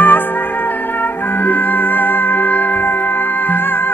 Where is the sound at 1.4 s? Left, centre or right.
Left.